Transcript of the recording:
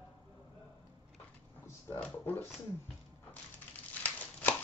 Gustav Olofsson.